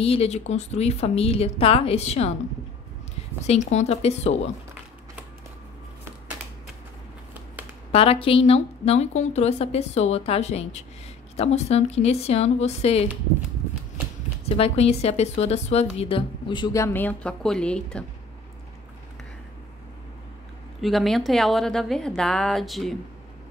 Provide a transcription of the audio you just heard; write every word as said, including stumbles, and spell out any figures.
De construir família, tá? Este ano. Você encontra a pessoa. Para quem não, não encontrou essa pessoa, tá, gente? Que tá mostrando que nesse ano você, você vai conhecer a pessoa da sua vida. O julgamento, a colheita. Julgamento é a hora da verdade.